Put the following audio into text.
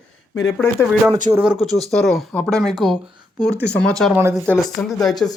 మీరు ఎప్పుడైతే వీడియోను చివరి వరకు చూస్తారో అప్పుడే మీకు పూర్తి సమాచారం అనేది తెలుస్తుంది. దయచేసి.